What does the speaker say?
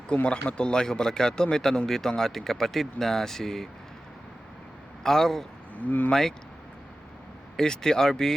Warahmatullahi wabarakatuh. May tanong dito ang ating kapatid na si R. Mike STRB.